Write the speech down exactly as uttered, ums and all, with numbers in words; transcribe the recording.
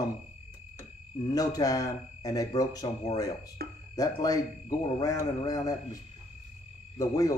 No time, and they broke somewhere else. That blade going around and around that, the wheel.